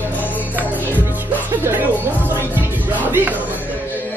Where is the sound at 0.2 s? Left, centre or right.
Left.